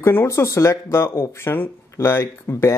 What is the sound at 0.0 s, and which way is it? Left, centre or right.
Speech, left.